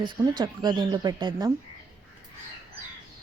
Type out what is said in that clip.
వేసుకుని చక్కగా దీనిలో పెట్టేద్దాం.